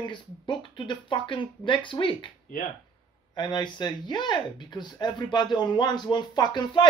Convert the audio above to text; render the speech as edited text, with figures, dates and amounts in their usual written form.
Is booked to the fucking next week. Yeah. And I said, yeah, because everybody on once one fucking flight.